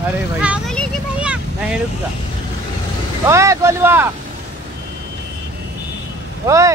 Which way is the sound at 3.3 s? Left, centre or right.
Centre.